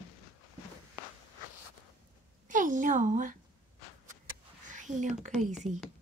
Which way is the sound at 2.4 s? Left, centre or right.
Right.